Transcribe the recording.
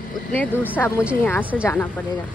उतने दूर से अब मुझे यहाँ से जाना पड़ेगा।